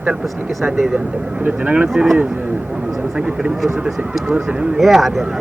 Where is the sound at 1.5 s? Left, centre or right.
Right.